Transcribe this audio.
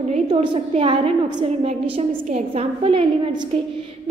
नहीं तोड़ सकते। Iron, oxygen, magnesium इसके एग्जाम्पल एलिमेंट्स के।